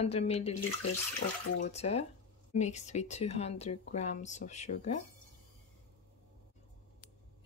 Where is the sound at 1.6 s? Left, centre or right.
Centre.